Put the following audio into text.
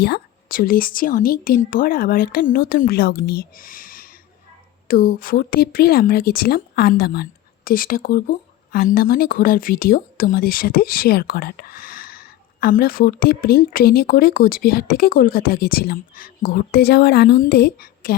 চলে এসেছি অনেক দিন পর আবার একটা নতুন ব্লগ নিয়ে। তো 4th April আমরা গেছিলাম আন্দামান। চেষ্টা করব আন্দামানে ঘোরার ভিডিও তোমাদের সাথে শেয়ার করার। আমরা 4th April ট্রেনে করে কোচবিহার থেকে কলকাতা গেছিলাম। ঘুরতে যাওয়ার আনন্দে।